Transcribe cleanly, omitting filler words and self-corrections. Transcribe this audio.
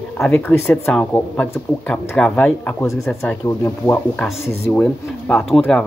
Avèk resèt sa ankò, pa egzanp, ou kab travay, akoz resèt sa ke ou gen pou a, ou ka sezi wè patwon travay.